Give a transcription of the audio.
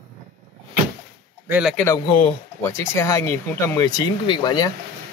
Đây là cái đồng hồ của chiếc xe 2019 quý vị các bạn nhé.